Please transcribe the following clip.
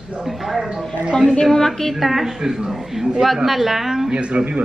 Kung hindi mo makita, wag na lang. Nie zrobiłem.